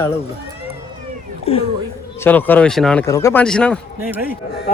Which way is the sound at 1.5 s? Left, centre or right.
Centre.